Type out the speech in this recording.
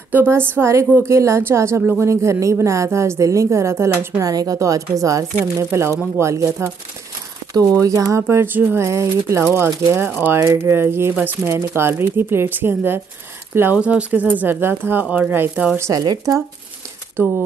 तो बस फ़ारिग होके लंच आज हम लोगों ने घर नहीं बनाया था, आज दिल नहीं कर रहा था लंच बनाने का, तो आज बाज़ार से हमने पुलाव मंगवा लिया था। तो यहाँ पर जो है ये पुलाव आ गया और ये बस मैं निकाल रही थी प्लेट्स के अंदर। पुलाव था, उसके साथ ज़रदा था और रायता और सैलेड था। तो।